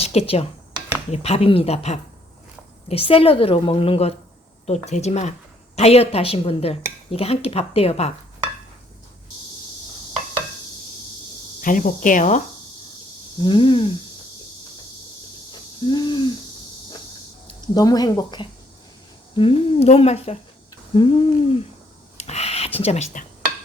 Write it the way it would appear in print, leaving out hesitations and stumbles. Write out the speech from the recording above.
맛있겠죠? 이게 밥입니다, 밥. 이게 샐러드로 먹는 것도 되지만 다이어트 하신 분들 이게 한 끼 밥 돼요, 밥. 간을 볼게요. 너무 행복해. 너무 맛있어. 아, 진짜 맛있다.